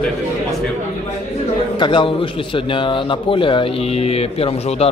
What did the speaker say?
Атмосферу. Когда вы вышли сегодня на поле и первым же ударом